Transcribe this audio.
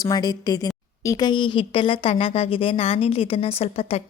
ಮಾಡಿ ಇಟ್ಟಿದ್ದೀನಿ. ಈಗ ಈ ಹಿಟ್ಟೆಲ್ಲ ತಣ್ಣಗಾಗಿದೆ. ನಾನಿಲ್ಲಿ ಇದನ್ನು ಸ್ವಲ್ಪ ತಟ್ಟೆ.